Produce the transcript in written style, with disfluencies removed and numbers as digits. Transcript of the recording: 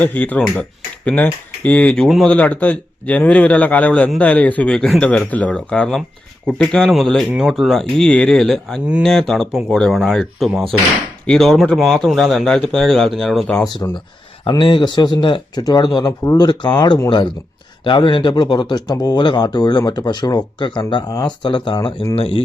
ഹീറ്ററുണ്ട്. പിന്നെ ഈ ജൂൺ മുതൽ അടുത്ത ജനുവരി വരെയുള്ള കാലയളവിൽ എന്തായാലും AC ഉപയോഗിക്കേണ്ട വരത്തില്ല അവിടെ. കാരണം കുട്ടിക്കാനം മുതൽ ഇങ്ങോട്ടുള്ള ഈ ഏരിയയിൽ അന്യ തണുപ്പും കൂടെയാണ് ആ 8 മാസങ്ങൾ. ഈ ഡോർമെട്രി മാത്രം ഉണ്ടാകുന്ന 2017 കാലത്ത് ഞാനിവിടെ താമസിച്ചിട്ടുണ്ട്. അന്ന് ഈ ഗസ്റ്റ് ഹൗസിന്റെ ചുറ്റുപാടെന്ന് പറഞ്ഞാൽ ഫുള്ളൊരു കാട് മൂടായിരുന്നു. രാവിലെ എണീറ്റപ്പോൾ പുറത്ത് ഇഷ്ടംപോലെ കാട്ടുകോഴികളും മറ്റു പക്ഷികളും ഒക്കെ കണ്ട ആ സ്ഥലത്താണ് ഇന്ന് ഈ